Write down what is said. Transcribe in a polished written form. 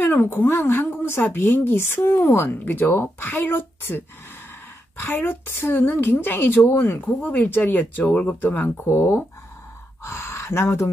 공항, 항공사, 비행기 승무원, 그죠? 파일럿. 파일럿는 굉장히 좋은 고급 일자리였죠. 월급도 많고. 남아도.